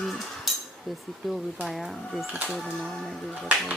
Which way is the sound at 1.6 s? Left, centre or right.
Centre.